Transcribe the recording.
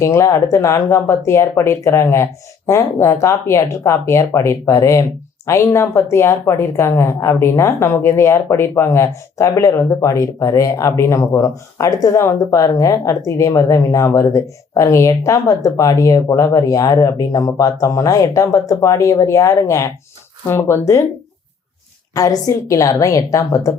ஓகேங்களா? அடுத்து நான்காம் பத்து யார் பாடியிருக்கிறாங்க? காப்பியாற்று காப்பியார் பாடியிருப்பார். ஐந்தாம் பத்து யார் பாடியிருக்காங்க அப்படின்னா நமக்கு வந்து யார் பாடியிருப்பாங்க? கபிலர் வந்து பாடியிருப்பார் அப்படின்னு நமக்கு வரும். அடுத்ததான் வந்து பாருங்கள், அடுத்து இதே மாதிரி தான் வினா வருது பாருங்கள். எட்டாம் பத்து பாடிய புலவர் யார் அப்படின்னு நம்ம பார்த்தோம்னா எட்டாம் பத்து பாடியவர் யாருங்க? நமக்கு வந்து அரிசில் கிழார் தான் எட்டாம் பத்து.